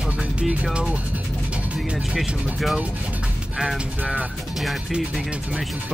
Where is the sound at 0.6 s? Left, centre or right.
Centre.